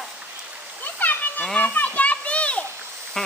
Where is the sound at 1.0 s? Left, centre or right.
Left.